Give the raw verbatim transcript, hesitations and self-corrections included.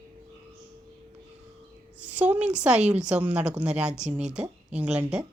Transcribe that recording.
സോമിൻ സായി ഉത്സവം നടക്കുന്ന രാജ്യമേത്? ഇംഗ്ലണ്ട്.